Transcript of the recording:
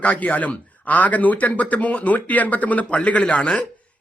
കണക്കാക്കിയാലും ആകെ 153 പള്ളികളിലാണ്.